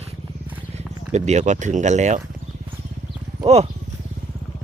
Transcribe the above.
เป็นเดี๋ยวก็ถึงกันแล้ว โอ้